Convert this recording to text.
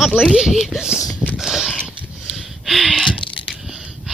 Blinking.